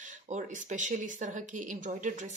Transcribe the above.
और स्पेशली इस तरह की एम्ब्रॉयडर्ड ड्रेस।